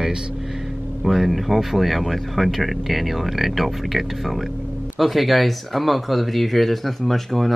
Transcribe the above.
Guys, when hopefully I'm with Hunter and Daniel and I don't forget to film it. Okay guys, I'm gonna call the video here. There's nothing much going